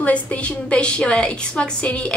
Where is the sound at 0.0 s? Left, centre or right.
Centre.